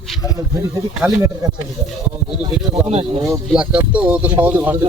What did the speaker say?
খালি নেটের কাছে চলে যাবে। ব্ল্যাক কাপ তো, ও তো সহজে।